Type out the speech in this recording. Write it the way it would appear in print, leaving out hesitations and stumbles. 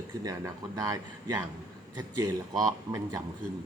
ขึ้นในอนาคตได้อย่างชัดเจนแล้วก็แม่นยำขึ้น